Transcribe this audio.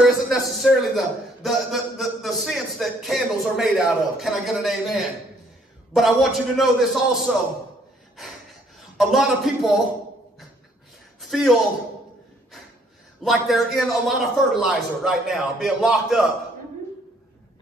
Isn't necessarily the sense that candles are made out of. Can I get an amen? But I want you to know this also. A lot of people feel like they're in a lot of fertilizer right now, being locked up.